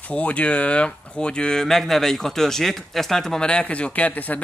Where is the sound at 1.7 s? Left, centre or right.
Centre.